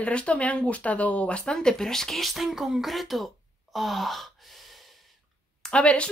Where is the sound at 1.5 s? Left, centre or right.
Centre.